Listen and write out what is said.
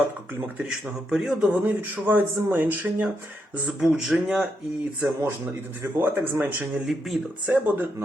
Клімактеричного періоду вони відчувають зменшення збудження, і це можна ідентифікувати як зменшення лібідо. Це буде